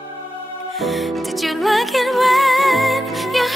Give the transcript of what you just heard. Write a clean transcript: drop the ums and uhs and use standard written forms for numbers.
Did you like it when you